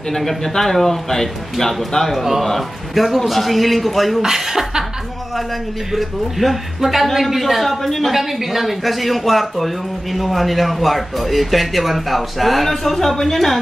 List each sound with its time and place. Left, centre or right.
0.1 s a man's voice: centre
4.2 s speech: centre
5.9 s a man's voice: centre
8.1 s a man's voice: centre